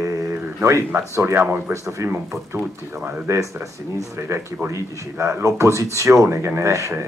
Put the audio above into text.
Noi mazzoliamo in questo film un po' tutti, insomma, da destra a sinistra, i vecchi politici, l'opposizione che ne esce.